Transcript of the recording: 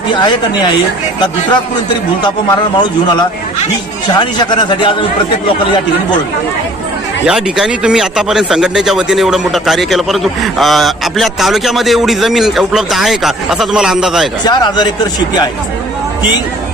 आहे का नाही आहे का दुसराच कोणीतरी भूलतापा मारणारा माणूस घेऊन आला, ही शहानिशा करण्यासाठी आज आम्ही प्रत्येक लोकांना या ठिकाणी बोलवलं. या ठिकाणी तुम्ही आतापर्यंत संघटनेच्या वतीने एवढं मोठं कार्य केलं, परंतु आपल्या तालुक्यामध्ये एवढी जमीन उपलब्ध आहे का, असा तुम्हाला अंदाज आहे का? 4000 एकर शेती आहे ती.